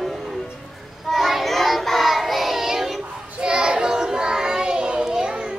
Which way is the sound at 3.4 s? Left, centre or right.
Centre.